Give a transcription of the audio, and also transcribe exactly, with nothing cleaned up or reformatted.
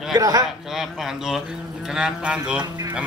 Grapando, grapando.